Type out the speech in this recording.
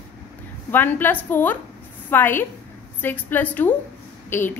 1 plus 4 5, 6 plus 2 8।